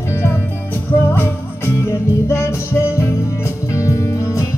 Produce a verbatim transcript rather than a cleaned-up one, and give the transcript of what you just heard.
Double cross, you need that change.